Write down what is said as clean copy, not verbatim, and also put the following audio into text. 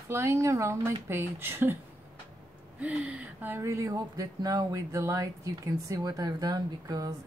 Flying around my page. I really hope that now with the light you can see what I've done, because